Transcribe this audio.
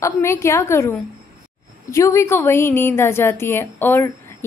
अब मैं क्या करूं? यूवी को वही नींद आ जाती है और।